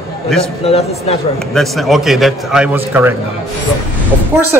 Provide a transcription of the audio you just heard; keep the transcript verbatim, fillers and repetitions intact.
This No, that, no, that's a snapper. That's okay, that I was correct then. Of course.